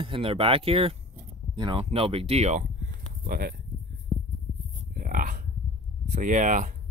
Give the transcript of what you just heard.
And they're back here, you know, no big deal. But yeah. So yeah.